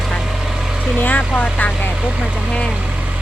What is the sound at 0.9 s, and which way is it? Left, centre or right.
Speech, left.